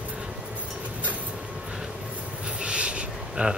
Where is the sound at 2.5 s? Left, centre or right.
Right.